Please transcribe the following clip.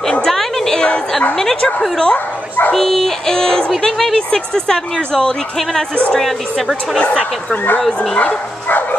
And Diamond is a miniature poodle. He is, we think, maybe 6 to 7 years old. He came in as a stray on December 22nd from Rosemead.